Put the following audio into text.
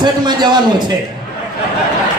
માં જવાનું છે.